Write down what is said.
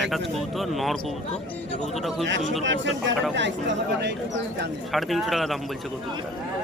Attach কবুতর, নর কবুতর। এই কবুতরটা খুব সুন্দর কবুতর, পাখাটাও খুব সুন্দর কবুতর। 350 টাকা দাম বলছে কবুতরটা।